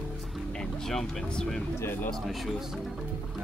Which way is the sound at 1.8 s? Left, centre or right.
Left.